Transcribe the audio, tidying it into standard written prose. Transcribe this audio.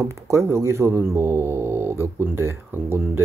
한번 볼까요? 여기서는 뭐 몇 군데, 한 군데.